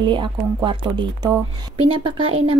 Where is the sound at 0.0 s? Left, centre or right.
Centre.